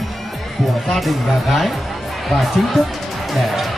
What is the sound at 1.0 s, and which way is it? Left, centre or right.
Speech, centre.